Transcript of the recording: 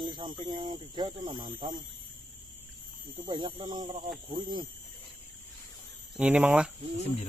Di samping yang tiga tuh nah mantam. Itu banyak dah nang kada guring. Ini, Mang lah.